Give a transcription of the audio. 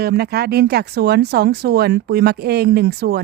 มนะคะ ดินจากสวน 2 ส่วน ปุ๋ยหมักเอง 1 ส่วน